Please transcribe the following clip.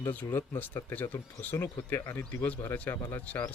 जुळत नसतात, त्याच्यातून फसवणूक होते आणि दिवसभराचे आम्हाला चार.